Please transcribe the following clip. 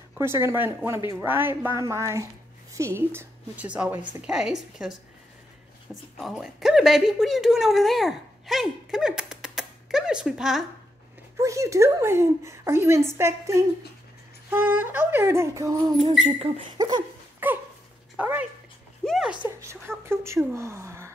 Of course, they're going to want to be right by my feet, which is always the case because it's always, come here, baby. What are you doing over there? Hey, come here. Come here, sweet pie. What are you doing? Are you inspecting? Oh, there they come. There you come. Okay. Okay. All right. Yes. So how cute you are.